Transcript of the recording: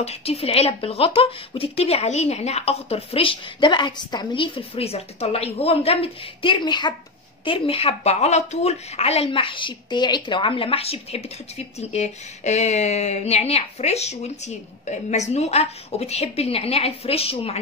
تحطيه في العلب بالغطا وتكتبي عليه نعناع أخضر fresh. ده بقى هتستعمليه في الفريزر، تطلعيه وهو مجمد، ترمي حبه على طول على المحشي بتاعك. لو عامله محشي بتحبي تحطي فيه نعناع fresh، وانتي مزنوقه وبتحبي النعناع ال fresh وما.